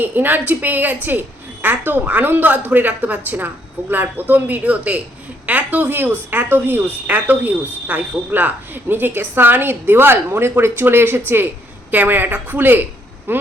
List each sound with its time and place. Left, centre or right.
0.0 s a woman's voice: right